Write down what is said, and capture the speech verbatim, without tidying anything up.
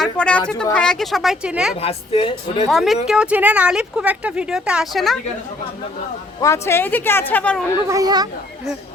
তারপরে আছে তো ভাইয়াকে সবাই চেনে, অমিতকেও চেনেন, আলিফ খুব একটা ভিডিওতে আসে না। ও আচ্ছা, এইদিকে আছে আবার অন্য ভাইয়া।